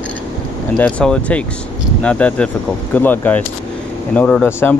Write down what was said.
And that's all it takes. Not that difficult. Good luck, guys. In order to assemble